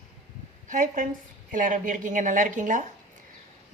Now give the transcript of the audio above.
Hi friends, எல்லோரும் எப்படி இருக்கீங்க? நல்லா இருக்கீங்களா?